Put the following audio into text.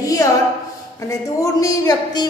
Here. અને દૂરની વ્યક્તિ.